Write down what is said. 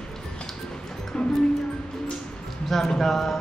감사합니다.